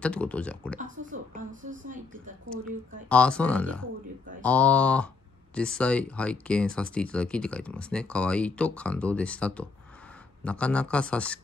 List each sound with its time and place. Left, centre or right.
0.0 s speech: centre
0.7 s a woman's voice: right
3.1 s speech: centre